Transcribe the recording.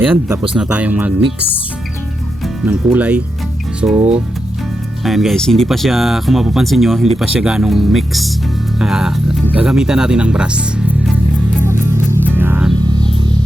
Ayan, tapos na tayong mag-mix ng kulay. So, ayan guys, hindi pa siya, kung mapapansin nyo, hindi pa siya ganong mix. Kaya gagamitan natin ng brush. Ayan.